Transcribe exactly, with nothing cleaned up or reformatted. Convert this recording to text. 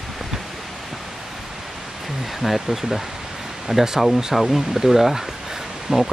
Oke, nah itu sudah ada saung-saung, berarti udah mau ke.